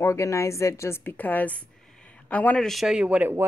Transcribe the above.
Organize it just because I wanted to show you what it was.